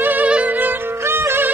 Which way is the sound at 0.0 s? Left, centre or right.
Right.